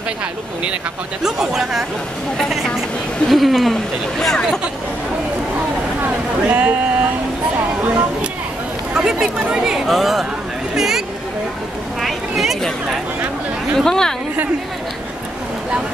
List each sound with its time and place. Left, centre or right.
1.2 s speech: centre
6.4 s speech: centre
8.9 s speech: centre
13.7 s speech: centre